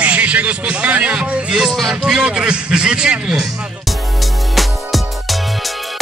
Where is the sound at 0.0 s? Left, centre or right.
Right.